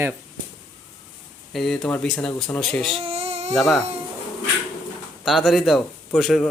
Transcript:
এই যে তোমার বিছানা গুছানো শেষ, যাবা? তাড়াতাড়ি দাও, পরিষ্কার।